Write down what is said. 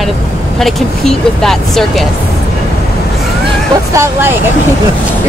Trying to compete with that circus. What's that like? I mean, you're